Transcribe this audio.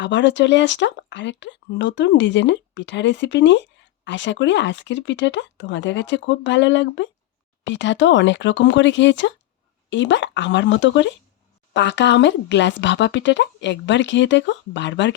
আবারও চলে আসলাম আরেকটা নতুন ডিজাইনের পিঠা রেসিপি নিয়ে। আশা করি আজকের পিঠাটা তোমাদের কাছে খুব ভালো লাগবে। পিঠা তো অনেক রকম করে খেয়েছ, এইবার আমার মতো করে পাকা আমের গ্লাস ভাপা পিঠাটা একবার খেয়ে দেখো, বারবার।